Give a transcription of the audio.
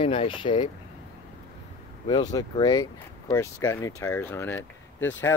Nice shape. Wheels look great. Of course, it's got new tires on it. This has